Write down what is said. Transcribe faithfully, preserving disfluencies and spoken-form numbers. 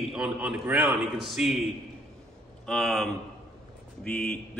On, on the ground, you can see um, the,